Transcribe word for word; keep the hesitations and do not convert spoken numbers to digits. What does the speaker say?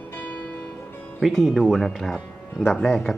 วิธีดูนะครับอันดับแรกครับ